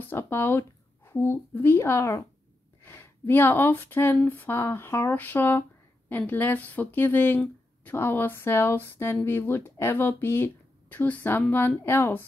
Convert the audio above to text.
About who we are. We are often far harsher and less forgiving to ourselves than we would ever be to someone else.